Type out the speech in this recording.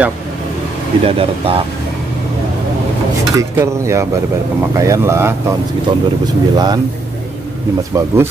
Siap, tidak ada retak. Stiker ya baru-baru pemakaian lah, tahun 2009. Ini masih bagus.